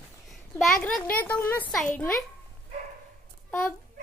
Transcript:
Bag रख देता हूँ मैं साइड में। अब।